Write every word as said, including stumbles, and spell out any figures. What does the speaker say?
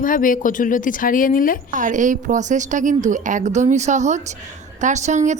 এইভাবে কচুরলতি ছাড়িয়ে নিলে। আর এই প্রসেসটা কিন্তু একদমই সহজ। তার সঙ্গে।